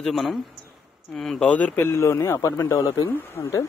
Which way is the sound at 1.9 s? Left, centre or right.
Left.